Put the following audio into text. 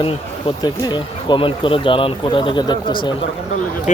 প্রত্যেকে কমেন্ট করে জানান কোথা থেকে দেখতেছেন।